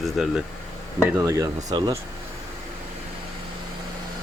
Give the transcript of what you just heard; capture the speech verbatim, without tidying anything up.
Krizlerle meydana gelen hasarlar.